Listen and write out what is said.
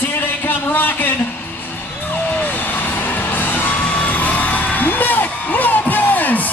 Here they come rocking. Nick Lopez!